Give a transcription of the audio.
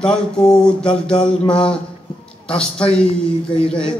दलको दलदलमा धस्दै गइरहेको।